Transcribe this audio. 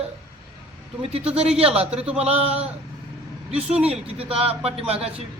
तुम्ही तिथं जरी गेला तरी तुम्हाला दिसून येईल की तिथं पाठीमागाशी.